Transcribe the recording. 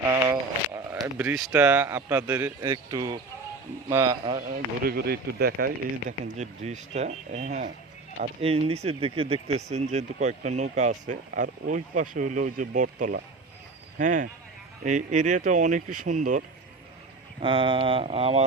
ব্রিজটা আপনাদের একটু ঘুরে ঘুরে একটু দেখাই। এই দেখেন যে ব্রিজটা, হ্যাঁ, আর এই নিচের দিকে দেখতেছেন যে কয়েকটা নৌকা আছে, আর ওই পাশে হলো ওই যে বটতলা। হ্যাঁ, এই এরিয়াটা অনেকই সুন্দর। আমার।